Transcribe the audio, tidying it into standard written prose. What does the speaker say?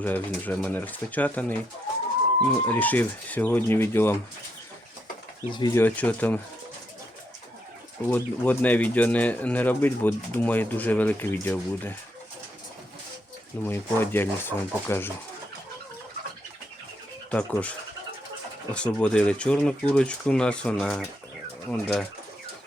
Він вже в мене розпечатаний. Ну, рішив сьогодні відео вам з відеоотчетом в одне відео не робити, бо, думаю, дуже велике відео буде. Думаю, по отдельності вам покажу. Також освободили чорну курочку у нас, вона да,